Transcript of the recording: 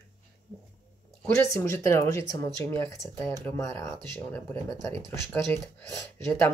Kuře si můžete naložit samozřejmě, jak chcete, jak kdo má rád, že jo, nebudeme tady troškařit, že tam.